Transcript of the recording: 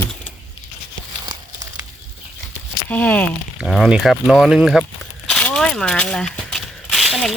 แฮ่ เอานี่ครับนอหนึงครับ โอ้ยมาละ เป็น